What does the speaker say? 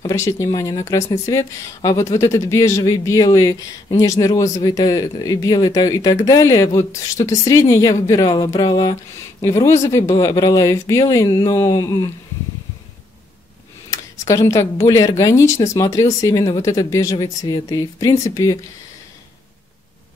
Обращать внимание на красный цвет. А вот этот бежевый, белый, нежно-розовый и белый и так далее, вот что-то среднее я выбирала. Брала и в розовый, брала и в белый, но, скажем так, более органично смотрелся именно вот этот бежевый цвет. И, в принципе,